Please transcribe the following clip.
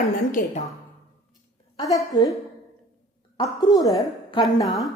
கண்ணன் கேட்டான். அதற்கு அக்ரூரர், கண்ணா,